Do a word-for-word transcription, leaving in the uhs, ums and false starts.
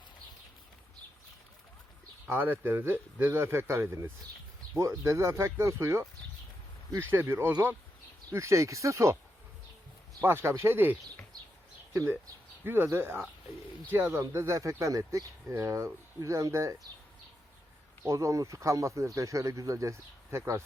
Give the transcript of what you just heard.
Aletlerinizi dezenfektan ediniz. Bu dezenfektan suyu üçte bir ozon, üçte ikisi su. Başka bir şey değil. Şimdi güzelce cihazımı dezenfektan ettik. Ee, üzerinde ozonlu su kalmasın derken şöyle güzelce tekrar.